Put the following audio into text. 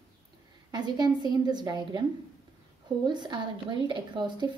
As you can see in this diagram, holes are drilled across the